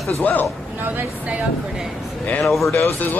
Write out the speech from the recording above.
As well. No, they stay up for days. And overdose as well.